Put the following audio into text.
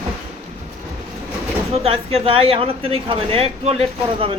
ওষুধ আজকে যাই এখন থেকেই খাবেন, একটুও লেট করা যাবে না।